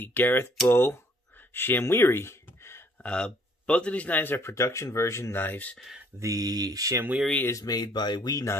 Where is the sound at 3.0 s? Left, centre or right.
Centre.